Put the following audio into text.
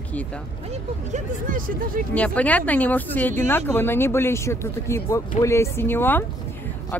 Какие-то. Они, я, ты знаешь, я даже их Не, понятно, они, может, все одинаковые, но они были еще тут такие более синева. А